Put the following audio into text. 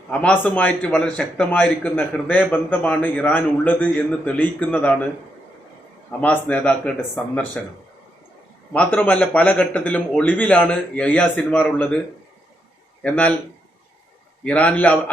ഹമാസുമായിട്ട് വളരെ ശക്തമായിരിക്കുന്ന ഹൃദയബന്ധമാണ് ഇറാൻ ഉള്ളത് എന്ന് തെളിയിക്കുന്നതാണ് ഹമാസ് നേതാക്കളുടെ സന്ദർശനം. മാത്രമല്ല, പല ഘട്ടത്തിലും ഒളിവിലാണ് യഹ്യ സിൻവാർ ഉള്ളത്. എന്നാൽ ഇറാനിൽ